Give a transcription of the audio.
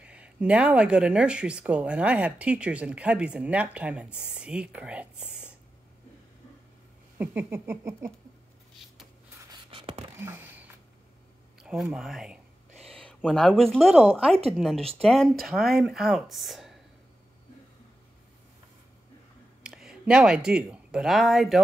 Now I go to nursery school and I have teachers and cubbies and nap time and secrets. Oh my. When I was little, I didn't understand time outs. Now I do, but I don't.